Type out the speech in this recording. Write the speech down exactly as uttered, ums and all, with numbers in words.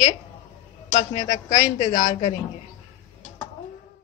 ये पकने तक का इंतज़ार करेंगे।